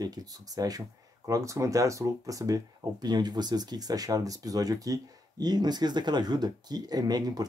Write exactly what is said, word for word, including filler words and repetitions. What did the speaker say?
Aqui do Succession. Coloca nos comentários, tô louco pra saber a opinião de vocês, o que vocês acharam desse episódio aqui. E não esqueça daquela ajuda que é mega importante.